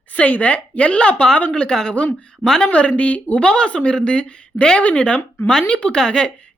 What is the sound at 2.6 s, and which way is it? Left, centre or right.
Speech, left.